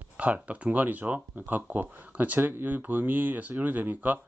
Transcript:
8, 딱 중간이죠. 같고, 최대 여기 범위에서 이렇게 되니까.